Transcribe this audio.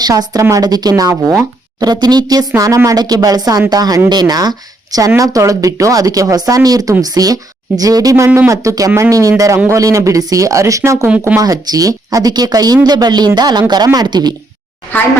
ಶಾಸ್ತ್ರ ಮಾಡೋದಕ್ಕೆ ನಾವು ಪ್ರತಿನಿತ್ಯ ಸ್ನಾನ ಮಾಡಕ್ಕೆ ಬಳಸೋ ಅಂತ ಹಂಡೆನ ಚೆನ್ನಾಗಿ ತೊಳೆದ್ಬಿಟ್ಟು ಅದಕ್ಕೆ ಹೊಸ ನೀರು ತುಂಬಿಸಿ, ಜೇಡಿ ಮಣ್ಣು ಮತ್ತು ಕೆಮ್ಮಣ್ಣಿನಿಂದ ರಂಗೋಲಿನ ಬಿಡಿಸಿ, ಅರಿಶಿನ ಕುಂಕುಮ ಹಚ್ಚಿ ಅದಕ್ಕೆ ಕೈಯಿಂದಲೇ ಬಳ್ಳಿಯಿಂದ ಅಲಂಕಾರ ಮಾಡ್ತೀವಿ. ಹಾಯ್.